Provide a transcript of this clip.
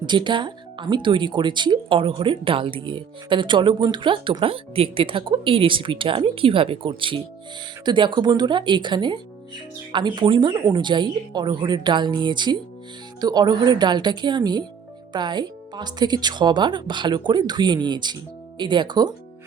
যেটা আমি তৈরি করেছি অড়হরের ডাল দিয়ে। তাহলে চলো বন্ধুরা, তোমরা দেখতে থাকো এই রেসিপিটা আমি কিভাবে করছি। তো দেখো বন্ধুরা, এখানে আমি পরিমাণ অনুযায়ী অড়হরের ডাল নিয়েছি। তো অড়হরের ডালটাকে আমি প্রায় 5 থেকে 6 বার ভালো করে ধুয়ে নিয়েছি। এই দেখো।